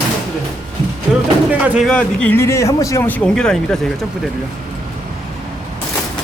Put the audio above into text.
점프대. 여러분, 점프대가 저희가 이게 일일이 한 번씩 한 번씩 옮겨 다닙니다. 저희가 점프대를요.